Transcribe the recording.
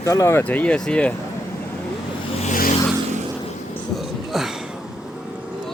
ચલો હવે જઈએ છીએ.